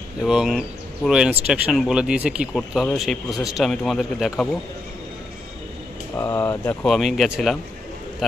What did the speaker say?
এবং পুরো ইনস্ট্রাকশন বলে দিয়েছে কি করতে হবে, সেই প্রসেসটা আমি তোমাদেরকে দেখাবো। দেখো, আমি গেছিলাম।